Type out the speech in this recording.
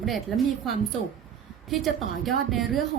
เร็จและมีความสุข ที่จะต่อยอดในเรื่องของ